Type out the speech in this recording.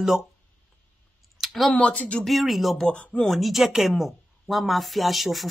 Lọ. Wọ́n mọtí ju bírì lọ bọ̀, wọn ò ní jẹ́ kẹ́ mọ̀. Wọ́n á máa fi aṣọ funfun.